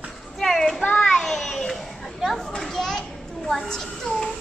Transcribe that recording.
Terbaik. Don't forget to watch it too.